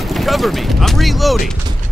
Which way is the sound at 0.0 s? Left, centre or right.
Centre.